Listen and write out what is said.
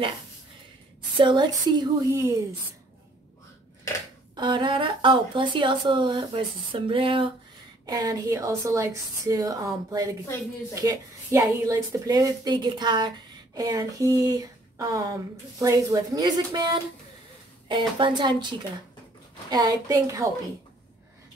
So let's see who he is. Oh, plus he also wears a sombrero, and he also likes to play the music. Yeah, he likes to play with the guitar, and he plays with Music Man and Funtime Chica, and I think Helpy.